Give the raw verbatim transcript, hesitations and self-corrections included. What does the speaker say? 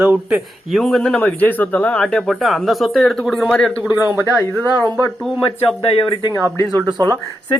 விட்டு இவங்க வந்து நம்ம விஜய் சொத்தெல்லாம் ஆட்டையை போட்டு அந்த சொத்தை எடுத்து கொடுக்குற மாதிரி எடுத்து கொடுக்குறாங்க பார்த்தியா? இதுதான் ரொம்ப too much of the everything அப்படின்னு சொல்லிட்டு சொல்லலாம். சரி.